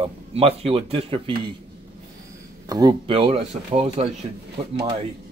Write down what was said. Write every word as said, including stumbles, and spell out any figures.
Muscular dystrophy group build. I suppose I should put my